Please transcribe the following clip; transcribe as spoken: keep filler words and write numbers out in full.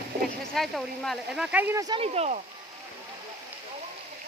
ꯑꯦꯛꯁꯔꯁꯥꯏꯁ ꯇꯧꯔꯤ ꯃꯥꯜꯂꯦ꯫ ꯑꯩꯃ ꯀꯩꯒꯤꯅꯣ ꯆꯠꯂꯤꯗꯣ?